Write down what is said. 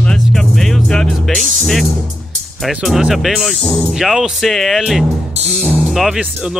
Fica bem os graves bem seco. A ressonância bem longe. Já o CL 9,